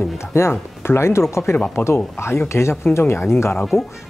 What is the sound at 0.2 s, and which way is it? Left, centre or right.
Speech, left.